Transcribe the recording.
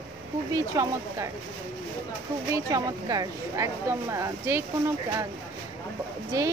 খুবই চমৎকার, খুবই চমৎকার একদম। যে কোনো যেই।